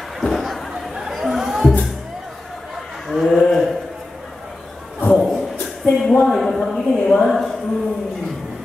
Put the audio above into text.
เออ ของเส้นไหว้มาทำนี้ได้ไงวะ